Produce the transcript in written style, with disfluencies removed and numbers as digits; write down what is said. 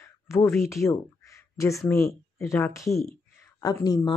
वो वीडियो जिसमें राखी अपनी माँ।